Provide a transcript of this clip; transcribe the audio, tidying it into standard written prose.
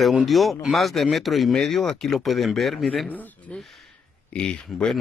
Se hundió más de metro y medio, aquí lo pueden ver, miren. Y bueno.